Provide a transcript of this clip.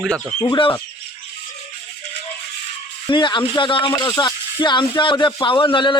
उघड्या. आणि आमच्या गावामध्ये असं आहे की आमच्यामध्ये पावन झालेलं.